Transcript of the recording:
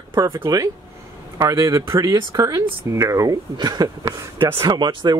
Perfectly. Are they the prettiest curtains? No. Guess how much they